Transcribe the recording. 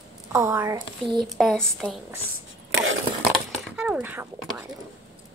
Are the best things ever. I don't have one.